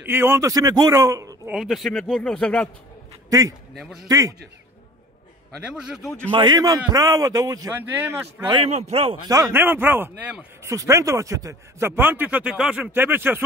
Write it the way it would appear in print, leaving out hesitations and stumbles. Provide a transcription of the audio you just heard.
I onda si me gurao, ovde si me gurnuo za vrat. Ti. Ne možeš da uđeš. Pa ne možeš da uđeš. Ma imam pravo da uđem. Ma nemaš pravo. Ma imam pravo. Šta? Nemam pravo. Nemaš. Suspendovat ćete. Zapamti kad ti kažem, tebe će.